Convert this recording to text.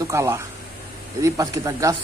Itu kalah. Jadi pas kita gas.